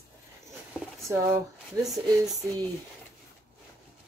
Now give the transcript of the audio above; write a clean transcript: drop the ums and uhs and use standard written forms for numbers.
So this is the